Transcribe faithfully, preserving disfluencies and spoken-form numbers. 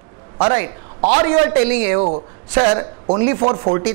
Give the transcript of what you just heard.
All right. Or you are telling A O, sir, only for forty.